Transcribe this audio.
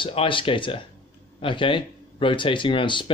Ice skater, okay, rotating around, spinning.